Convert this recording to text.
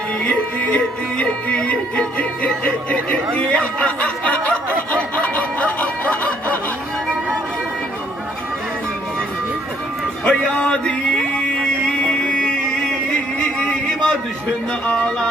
Yadıma düşün.